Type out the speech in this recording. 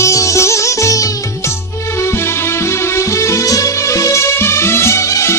(no speech)